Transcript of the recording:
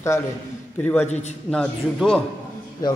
Стали переводить на дзюдо. Я